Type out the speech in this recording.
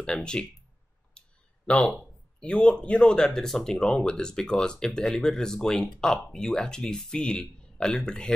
mg. Now, you know that there is something wrong with this, because if the elevator is going up, you actually feel a little bit